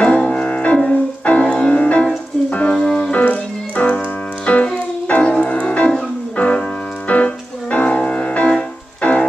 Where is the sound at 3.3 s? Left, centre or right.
Left.